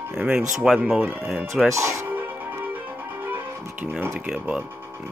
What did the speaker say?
My name's White Mode and Thresh. You can know to get about.